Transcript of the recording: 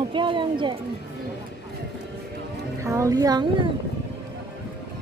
好漂亮这，好凉啊！